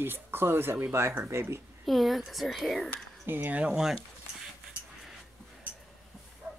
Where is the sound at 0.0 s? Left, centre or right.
Right.